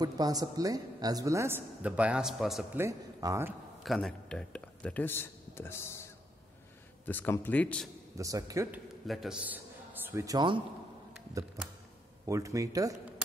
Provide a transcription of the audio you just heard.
Power supply as well as the bias power supply are connected. That is this. This completes the circuit. Let us switch on the voltmeter.